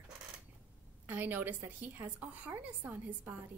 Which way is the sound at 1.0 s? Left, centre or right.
Right.